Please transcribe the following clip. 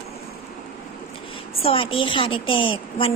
สวัสดีค่ะเด็กๆวัน